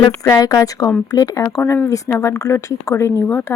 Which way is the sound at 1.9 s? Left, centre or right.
Left.